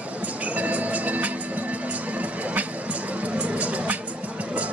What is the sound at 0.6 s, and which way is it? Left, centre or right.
Music, right.